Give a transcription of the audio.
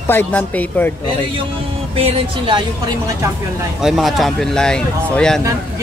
5 non-papered. Pero Okay. yung parents nila, yung pa rin mga champion line. O, yung mga champion line. So, yan.